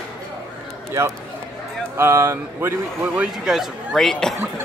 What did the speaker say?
Yep. What did you guys rate?